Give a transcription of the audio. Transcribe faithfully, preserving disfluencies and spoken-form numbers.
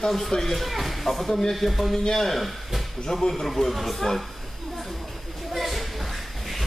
Там стоишь, а потом я тебя поменяю, уже будет другой бросать.